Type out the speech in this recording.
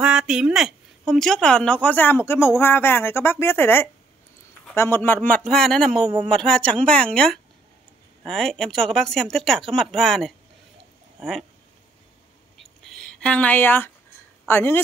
Hoa tím này. Hôm trước là nó có ra một cái màu hoa vàng này các bác biết rồi đấy. Và một mặt mặt hoa nữa là màu một mặt hoa trắng vàng nhá. Đấy, em cho các bác xem tất cả các mặt hoa này. Đấy. Hàng này ở những cái